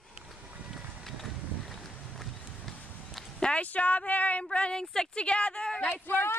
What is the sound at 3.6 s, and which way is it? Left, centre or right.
Speech, left.